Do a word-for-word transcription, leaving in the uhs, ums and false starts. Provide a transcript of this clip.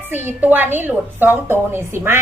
สี่ตัวนี้หลุดสองตัวนี่สิมา